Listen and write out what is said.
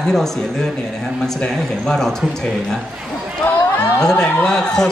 ที่เราเสียเลือดเนี่ยนะฮะมันแสดงให้เห็นว่าเราทุ่มเทนะ แล้วแสดงว่าคน